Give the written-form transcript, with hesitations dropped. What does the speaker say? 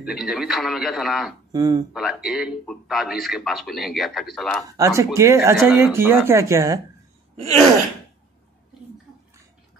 लेकिन जब भी थाना में गया था ना, साला एक कुत्ता भी इसके पास कोई नहीं गया था कि साला। अच्छा के अच्छा ये किया क्या क्या है?